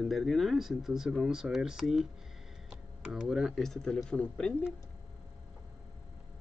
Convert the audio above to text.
Prender de una vez. Entonces vamos a ver si ahora este teléfono prende.